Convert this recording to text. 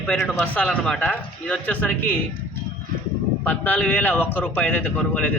72 బస్తాలు అనమాట. ఇది వచ్చేసరికి 14,001 రూపాయి అయితే కొనుగోలు అయితే.